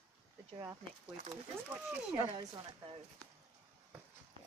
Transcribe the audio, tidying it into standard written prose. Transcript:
The giraffe neck weevil. Just watch your shadows on it though.